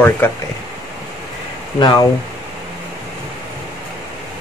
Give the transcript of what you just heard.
Shortcut eh. Now,